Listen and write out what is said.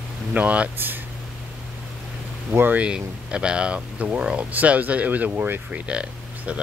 Not worrying about the world. So it was a worry-free day. So.